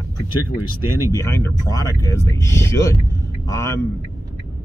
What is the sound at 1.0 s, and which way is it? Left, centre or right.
Speech, centre.